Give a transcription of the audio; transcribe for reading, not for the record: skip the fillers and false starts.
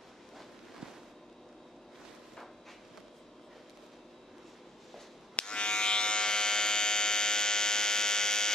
(no speech)